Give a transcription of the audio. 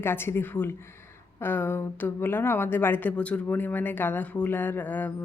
গাছেরই ফুল। তো বললাম না আমাদের বাড়িতে প্রচুর পরিমাণে গাঁদা ফুল আর।